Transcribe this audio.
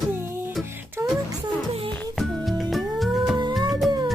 Lips are made for you.